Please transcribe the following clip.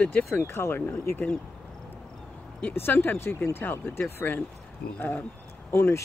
A different color now. Sometimes you can tell the different ownership.